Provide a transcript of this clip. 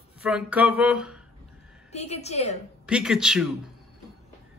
Front cover. Pikachu. Pikachu.